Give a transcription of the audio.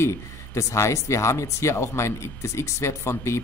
Das heißt, wir haben jetzt hier auch das x-Wert von b.